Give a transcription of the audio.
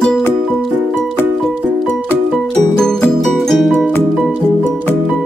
(no speech)